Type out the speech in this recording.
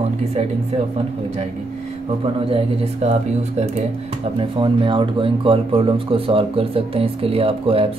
Phone की setting से open हो जाएगी, जिसका आप यूज़ करके अपने फ़ोन में outgoing call problems को सॉल्व कर सकते हैं। इसके लिए आपको ऐप्स।